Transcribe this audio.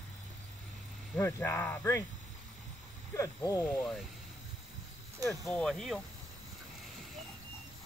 Good job. Bring. Good boy. Good boy. Heel.